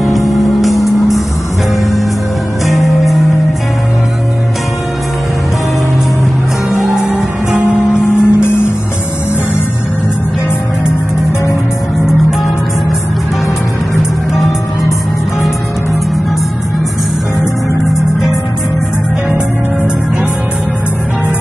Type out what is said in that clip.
(no speech)